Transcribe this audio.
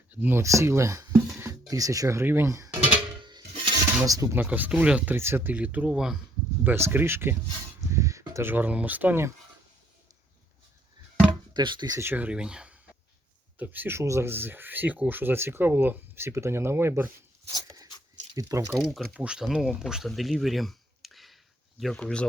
Дно ціле, 1000 гривень. Наступна каструля 30-літрова, без кришки. Теж в гарному стані. Теж 1000 гривень. Так, всіх, кого що зацікавило, всі питання на Viber. Відправка Укрпошта, Нова пошта, Delivery. Дякую за